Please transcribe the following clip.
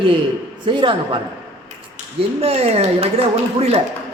செய்கிறாங்க பாருங்க. என்ன எனக்கு தான் ஒன்றும் புரியல.